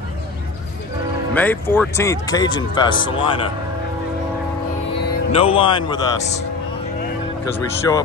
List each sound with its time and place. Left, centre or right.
1.3 s speech: centre
5.3 s speech: centre